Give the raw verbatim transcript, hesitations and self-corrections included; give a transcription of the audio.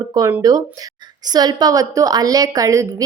ನೋಡಿಕೊಂಡು ಸ್ವಲ್ಪ ಹೊತ್ತು ಅಲ್ಲೇ ಕಳೆದ್ವಿ.